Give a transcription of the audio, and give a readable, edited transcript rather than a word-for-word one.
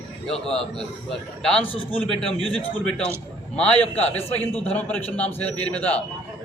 Dance school పెట్టాం, music school పెట్టాం. మా యొక్క విశ్వ హిందూ ధర్మ పరిరక్షణ నామసేన పేరు మీద.